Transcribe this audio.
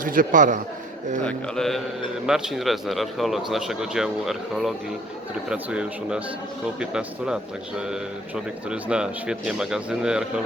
Widzę para. Tak, ale Marcin Rezner, archeolog z naszego działu archeologii, który pracuje już u nas około 15 lat, także człowiek, który zna świetnie magazyny archeologiczne.